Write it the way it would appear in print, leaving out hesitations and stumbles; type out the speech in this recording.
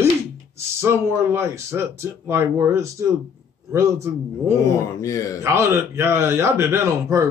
Somewhere like September, like where it's still relatively warm. Warm, yeah. Y'all did that on purpose.